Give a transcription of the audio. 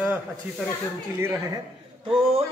अच्छी तरह से रुचि ले रहे हैं। तो।